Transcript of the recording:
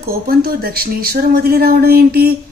కోపంతో దక్షిణేశ్వరం వదిలి రావడం ఏంటి?